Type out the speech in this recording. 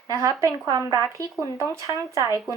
นะคะ เป็นความรักที่คุณต้องชั่งใจคุณ